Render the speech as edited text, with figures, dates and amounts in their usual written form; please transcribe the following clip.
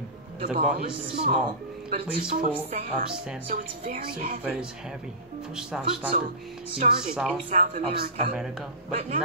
The ball is small, but it's full of sand, so it's very heavy. Futsal started in South America, but